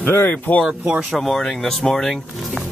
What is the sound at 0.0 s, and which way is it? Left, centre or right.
Speech, left.